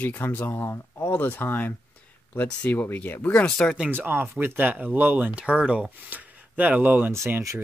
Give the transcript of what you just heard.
Comes along all the time. Let's see what we get. We're going to start things off with that Alolan Turtle. That Alolan Sandshrew.